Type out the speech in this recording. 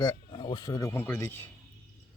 অবশ্যই ফোন করে দেখি।